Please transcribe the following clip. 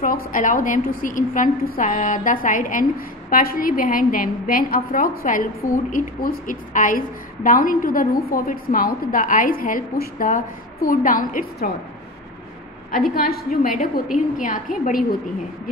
Frogs allow them to see in front to the side and partially behind them. When a frog swallows food, it pulls its eyes down into the roof of its mouth. The eyes help push the food down its throat. अधिकांश जो मेढक होते हैं उनकी आंखें बड़ी होती हैं।